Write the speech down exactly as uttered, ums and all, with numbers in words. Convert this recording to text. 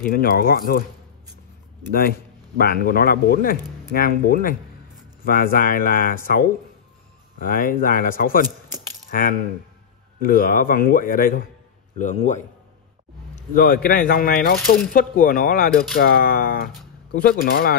Thì nó nhỏ gọn thôi. Đây, bản của nó là bốn này, ngang bốn này và dài là sáu. Đấy, dài là sáu phân. Hàn lửa và nguội ở đây thôi, lửa nguội. Rồi cái này dòng này nó công suất của nó là được uh, công suất của nó là.